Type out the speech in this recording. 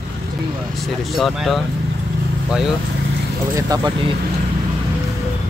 यसरी सर्ट भयो। अब यतापट्टि।